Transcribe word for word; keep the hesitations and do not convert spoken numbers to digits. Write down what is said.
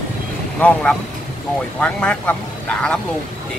Ngon lắm, ngồi thoáng mát lắm, đã lắm luôn. Chị.